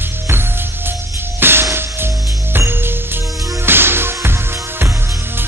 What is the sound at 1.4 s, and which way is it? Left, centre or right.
Music, right.